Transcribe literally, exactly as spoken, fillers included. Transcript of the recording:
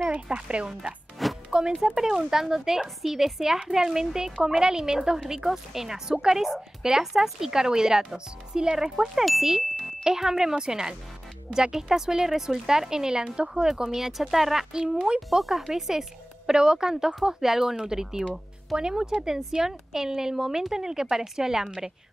De estas preguntas. Comenzá preguntándote si deseas realmente comer alimentos ricos en azúcares, grasas y carbohidratos. Si la respuesta es sí, es hambre emocional, ya que esta suele resultar en el antojo de comida chatarra y muy pocas veces provoca antojos de algo nutritivo. Poné mucha atención en el momento en el que apareció el hambre.